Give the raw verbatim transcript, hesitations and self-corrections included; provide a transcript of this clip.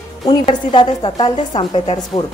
Universidad Estatal de San Petersburgo.